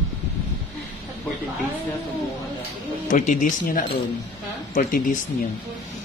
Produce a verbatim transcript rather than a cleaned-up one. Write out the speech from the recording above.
forty days na sa buwan na. forty days niya na ron. Ha? forty days niya.